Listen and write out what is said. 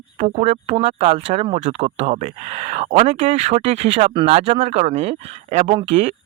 পুকুরে পোনা কালচারে মজুত করতে হবে। অনেকেই সঠিক হিসাব না জানার কারণে এবং কি।